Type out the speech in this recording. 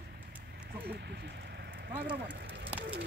ما برو.